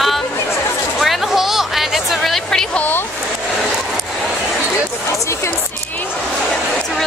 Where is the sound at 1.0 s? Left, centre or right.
Centre.